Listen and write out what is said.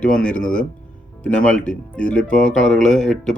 വന്നിരുന്നത്. പിന്നെ മൾട്ടി ഇതിലിപ്പോൾ കളറുകൾ 8.